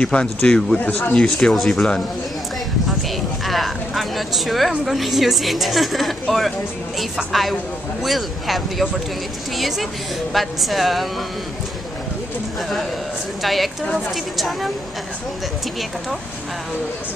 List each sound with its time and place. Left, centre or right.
0.0 s speech: centre
0.7 s speech: left
1.1 s speech: centre
3.4 s speech: centre
8.0 s speech: centre
13.4 s speech: centre